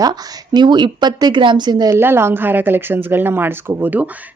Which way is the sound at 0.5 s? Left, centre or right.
Right.